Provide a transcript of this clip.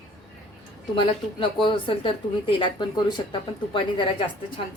तुम्हाला तूप नको असेल तर तुम्ही तेलात पण करू शकता, पण तुपाने जरा जास्त छान.